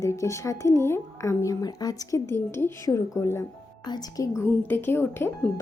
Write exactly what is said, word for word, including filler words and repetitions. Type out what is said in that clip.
সাথে নিয়ে আমি আমার আজকের দিনটি শুরু করলাম। আজকে ঘুম থেকে উঠে।